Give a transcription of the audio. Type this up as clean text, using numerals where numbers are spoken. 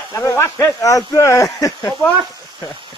Na go wash it. I swear. Oh boy.